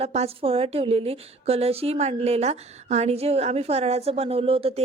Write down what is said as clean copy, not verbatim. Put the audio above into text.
5 फळं ठेवलेली, कलशही मांडलेला आणि जे आम्ही फराळाचं बनवलं होतं ते.